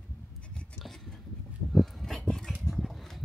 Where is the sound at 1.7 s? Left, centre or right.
Centre.